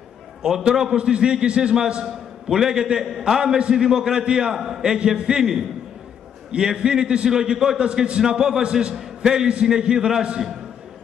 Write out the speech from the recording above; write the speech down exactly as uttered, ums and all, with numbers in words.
Ο τρόπος της διοίκησής μας που λέγεται άμεση δημοκρατία έχει ευθύνη. Η ευθύνη της συλλογικότητας και της συναπόφασης θέλει συνεχή δράση.